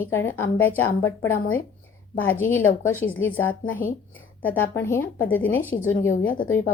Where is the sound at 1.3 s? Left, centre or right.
Left.